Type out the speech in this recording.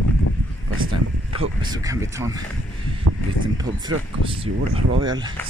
Fast det är en pub så kan vi ta en liten pubfrukost. Jo, Royal.